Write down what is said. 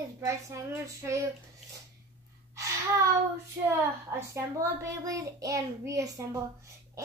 Bryce. I'm going to show you how to assemble a Beyblade and reassemble.